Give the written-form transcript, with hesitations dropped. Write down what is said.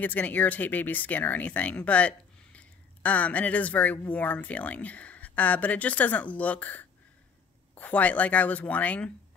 It's going to irritate baby's skin or anything, but and it is very warm feeling, but it just doesn't look quite like I was wanting.